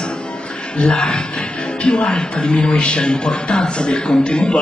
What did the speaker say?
L'arte più alta diminuisce l'importanza del contenuto.